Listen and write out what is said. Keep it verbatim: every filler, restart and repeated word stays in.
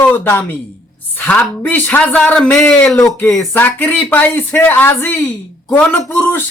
দামি। ছাব্বিশ হাজার মেয়ে লোকে চাকরি পাইছে আজি, কোন পুরুষ।